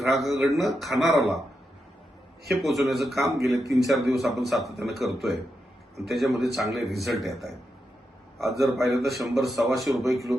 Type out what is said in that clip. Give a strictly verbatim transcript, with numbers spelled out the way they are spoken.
ग्राहकाकडनं खाणाराला हे पोहोचवण्याचं काम गेले तीन चार दिवस आपण सातत्यानं करतोय आणि त्याच्यामध्ये चांगले रिझल्ट येत आहेत. आज जर पाहिलं तर शंभर सव्वाशे रुपये किलो.